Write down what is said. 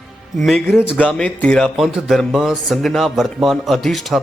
મેઘરજ ગામે તેરાપંથ ધર્મ સંઘના વર્તમાન અધિષ્ઠાતા.